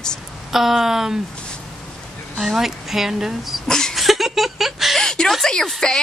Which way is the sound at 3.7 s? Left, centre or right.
Centre.